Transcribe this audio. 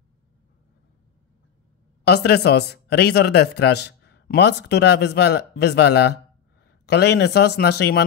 Ostry sos, Razer Death Crush. Moc, która wyzwala. Kolejny sos naszej.